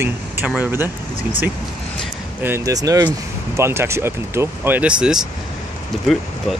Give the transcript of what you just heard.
Camera over there, as you can see. And there's no button to actually open the door. Oh yeah, this is the boot, but.